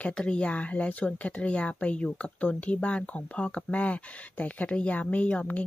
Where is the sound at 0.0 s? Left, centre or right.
Centre.